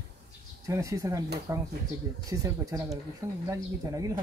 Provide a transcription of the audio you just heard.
전화 시설한데 강수 저기 시설 그 전화 걸고 형님 나 이게 전화기를.